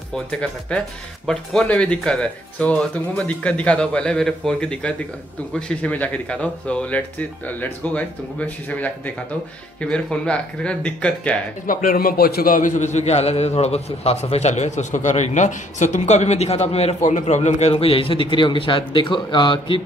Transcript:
Phone से कर सकते हैं, बट फ़ोन में भी दिक्कत है। सो तुमको मैं दिक्कत दिखाता हूँ, पहले मेरे फ़ोन की दिक्कत तुमको शीशे में जाके दिखाता हूँ। So let's go guys, तुमको मैं शीशे में जाके दिखाता हूँ कि मेरे फ़ोन में आखिरकार दिक्कत क्या है। मैं अपने रूम में पहुँच चुका हूँ। अभी सुबह सुबह की हालत है, थोड़ा बहुत साफ सफाई चालू है, तो उसको करो इग्नोर। सो तुमको अभी मैं दिखाता हूँ मेरे फ़ोन में प्रॉब्लम क्या है, तुमको यहीं से दिख रही होंगी शायद। देखो कि।